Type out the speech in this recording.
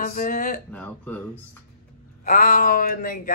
Of it. Now closed. Oh, and they got.